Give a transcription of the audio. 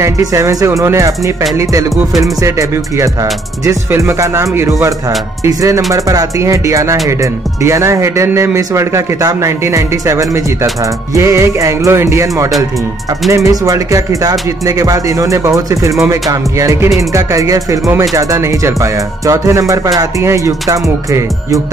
1997 से उन्होंने अपनी पहली तेलुगु फिल्म से डेब्यू किया था, जिस फिल्म का नाम इरुवर था। तीसरे नंबर पर आती हैं डियाना हेडन। डियाना हेडन ने मिस वर्ल्ड का खिताब 1997 में जीता था। ये एक Anglo Indian model थी। अपने मिस वर्ल्ड का खिताब जीतने के बाद इन्होंने बहुत सी फिल्मों में काम किया, लेकिन इनका करियर फिल्मों में ज्यादा नहीं चल पाया। चौथे नंबर पर आती हैं युक्ता मुखे। युक्ता